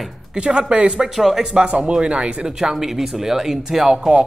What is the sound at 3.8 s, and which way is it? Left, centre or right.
Speech, right.